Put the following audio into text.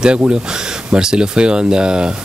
Espectáculo. Marcelo Feo anda